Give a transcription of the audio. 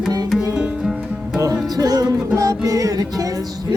Bahtımla bir kez.